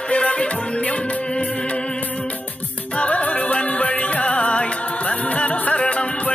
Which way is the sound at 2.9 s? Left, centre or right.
Left.